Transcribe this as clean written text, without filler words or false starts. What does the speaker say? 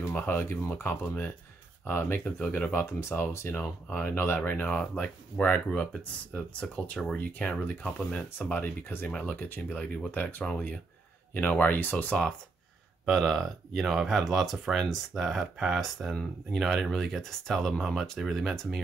Give them a hug, give them a compliment, make them feel good about themselves. You know, I know that right now, like where I grew up, it's a culture where you can't really compliment somebody because they might look at you and be like, dude, what the heck's wrong with you? You know, why are you so soft? But, you know, I've had lots of friends that had passed and, you know, I didn't really get to tell them how much they really meant to me.